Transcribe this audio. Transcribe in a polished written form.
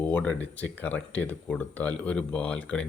ബോർഡടിച്ച് correct ചെയ്ത് കൊടുത്താൽ ഒരു ബാൽക്കണി.